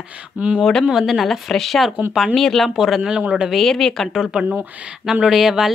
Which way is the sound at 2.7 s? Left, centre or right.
Centre.